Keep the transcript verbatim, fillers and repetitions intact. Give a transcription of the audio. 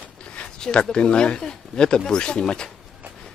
Сейчас Так, ты на этот будешь снимать?